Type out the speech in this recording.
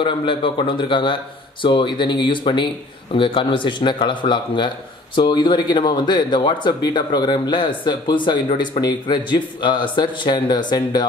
ப்ரோக்ராமில் இப்போ கொண்டு வந்திருக்காங்க. ஸோ இதை நீங்கள் யூஸ் பண்ணி உங்கள் கான்வர்சேஷனை கலர்ஃபுல் ஆக்குங்க. ஸோ இது வரைக்கும் நம்ம வந்து இந்த வாட்ஸ்அப் பீட்டா ப்ரோக்ராமில் புதுசாக இன்ட்ரோடியூஸ் பண்ணியிருக்கிற GIF search and send.